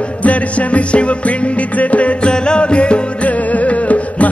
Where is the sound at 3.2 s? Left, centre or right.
Left.